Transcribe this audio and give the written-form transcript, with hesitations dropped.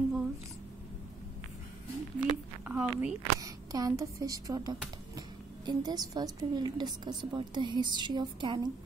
Involves how we can the fish product. In this first we will discuss about the history of canning.